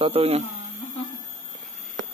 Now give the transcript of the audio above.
Sotonya.